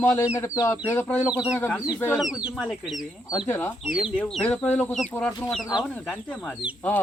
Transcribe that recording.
ఏంటంటే పేద ప్రజల కోసమే కదా కమ్యూనిస్టులకు ఉద్యమాలు ఎక్కడివి? అంతేనా? ఏం లేవు. పేద ప్రజల కోసం పోరాడుతున్నాం అంటారు. అవును, అంతే మాది.